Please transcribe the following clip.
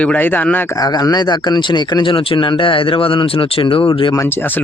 ఇప్పుడు అయితే అన్న అయితే అక్కడ నుంచి ఎక్కడి నుంచి వచ్చిండు అంటే హైదరాబాద్ నుంచి వచ్చిండు. మంచి అసలు.